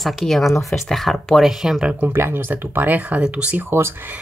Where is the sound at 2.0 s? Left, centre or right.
Right.